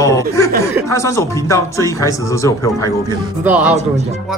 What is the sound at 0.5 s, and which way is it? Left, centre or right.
Speech, centre.